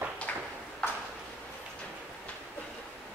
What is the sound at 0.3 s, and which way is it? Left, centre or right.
Ping, centre.